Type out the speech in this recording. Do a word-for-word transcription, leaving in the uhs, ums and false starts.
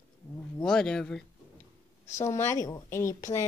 Whatever. So, Mario, any plans?